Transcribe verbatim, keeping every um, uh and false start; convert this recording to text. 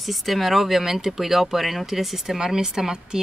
Sistemerò ovviamente poi dopo, era inutile sistemarmi stamattina.